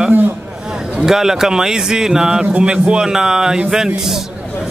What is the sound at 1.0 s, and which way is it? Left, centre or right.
A man's voice, centre.